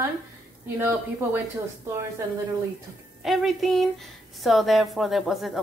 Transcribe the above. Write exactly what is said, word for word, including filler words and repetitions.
You know, people went to the stores and literally took everything. So therefore, there wasn't a